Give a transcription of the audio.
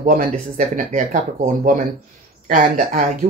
Woman. This is definitely a Capricorn woman. And you